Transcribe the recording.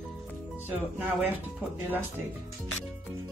So now we have to put the elastic.